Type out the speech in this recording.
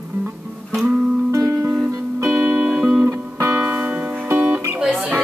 But you.